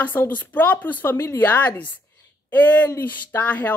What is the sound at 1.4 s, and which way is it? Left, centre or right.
Speech, left.